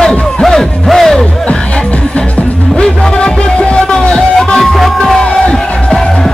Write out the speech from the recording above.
Hey, hey! Who's having a good time out here? Make some noise!